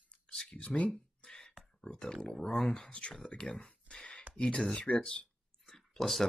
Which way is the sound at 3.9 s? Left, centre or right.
Centre.